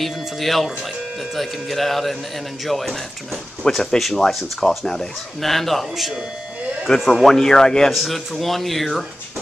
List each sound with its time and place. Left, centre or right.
0.0 s speech: centre
7.2 s speech: centre
7.9 s speech: centre